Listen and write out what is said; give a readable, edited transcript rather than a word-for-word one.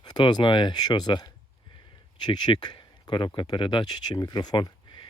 Хто знає, що за чик-чик, коробка передач чи мікрофон.